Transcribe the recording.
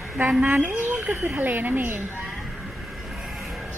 ด้านหน้านู้นก็คือทะเลนั่นเอง